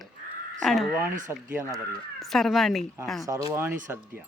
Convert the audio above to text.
സർവാണി സദ്യ എന്നാ പറയുക. സർവാണി. സർവാണി സദ്യ.